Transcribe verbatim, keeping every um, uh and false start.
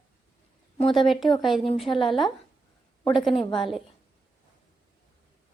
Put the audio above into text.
మూత పెట్టి ఒక ఐదు నిమిషాలు అలా ఉడకనివ్వాలి.